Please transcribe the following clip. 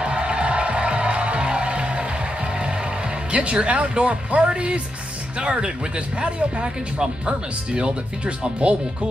Get your outdoor parties started with this patio package from Permasteel that features a mobile cooler.